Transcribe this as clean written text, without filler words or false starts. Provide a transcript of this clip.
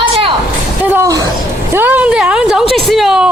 맞아요. 그래서 여러분들 아는 자동차 있으면.